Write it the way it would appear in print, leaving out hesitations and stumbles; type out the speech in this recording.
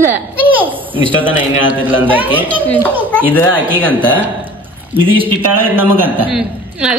ಇಷ್ಟೊತ್ತನ ಏನ್ ಹೇಳತ್ತಿದ್ಲ ಅಂದ್ರೆ ಆಕಿ, ಇದು ಆಕಿಗಂತ, ಇದು ಇಷ್ಟ ಇಟ್ಟಾಳ, ಇದು ನಮಗಂತ.